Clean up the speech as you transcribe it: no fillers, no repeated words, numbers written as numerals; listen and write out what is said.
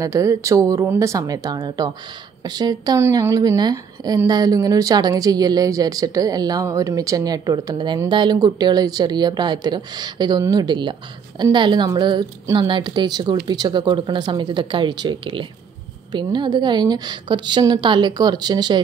ചോറൂണിന്റെ സമയത്താണ് കേട്ടോ. പക്ഷേ ഇത്തവണ ഞങ്ങൾ പിന്നെ എന്തായാലും ഇങ്ങനെ ഒരു ചടങ്ങ് ചെയ്യല്ലേ വിചാരിച്ചിട്ട് എല്ലാം ഒരുമിച്ച് തന്നെ ഇട്ട് കൊടുത്തിട്ടുണ്ട്. എന്തായാലും കുട്ടികൾ ചെറിയ പ്രായത്തിൽ ഇതൊന്നും ഇടില്ല. എന്തായാലും നമ്മൾ നന്നായിട്ട് തേച്ച് കുളിപ്പിച്ചൊക്കെ കൊടുക്കുന്ന സമയത്ത് ഇതൊക്കെ അഴിച്ചു വെക്കില്ലേ. പിന്നെ അത് കഴിഞ്ഞ് കുറച്ചൊന്ന് തലയ്ക്ക് കുറച്ചതിന് ശേഷം.